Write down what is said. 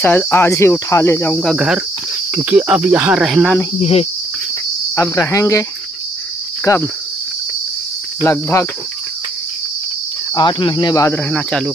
शायद आज ही उठा ले जाऊंगा घर, क्योंकि अब यहाँ रहना नहीं है। अब रहेंगे कब, लगभग 8 महीने बाद रहना चालू।